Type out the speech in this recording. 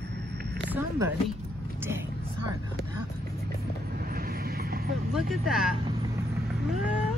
Somebody, dang, sorry about that. But look at that. Look.